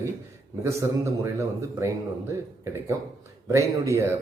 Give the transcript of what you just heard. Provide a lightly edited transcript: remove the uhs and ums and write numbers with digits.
மிக சிறந்த முறையில் வந்து பிரெயின் வந்து கிடைக்கும். பிரெயினுடைய